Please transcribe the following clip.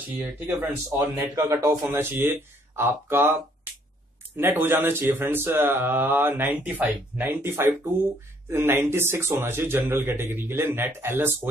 चाहिए, ठीक है फ्रेंड्स। और नेट का कट ऑफ होना चाहिए आपका, नेट हो जाना चाहिए फ्रेंड्स 95 to 96 होना चाहिए जनरल कैटेगरी के लिए नेट एलएस को।